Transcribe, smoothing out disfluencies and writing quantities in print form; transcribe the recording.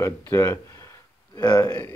But